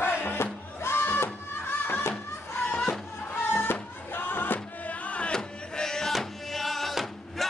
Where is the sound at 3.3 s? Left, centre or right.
Left.